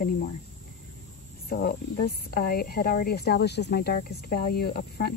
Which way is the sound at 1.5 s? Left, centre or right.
Left.